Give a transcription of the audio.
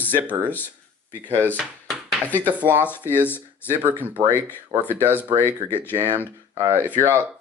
Zippers, because I think the philosophy is zipper can break, or if it does break or get jammed, if you're out